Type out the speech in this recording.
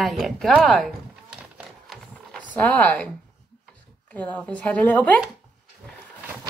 There you go. So, clear that off his head a little bit.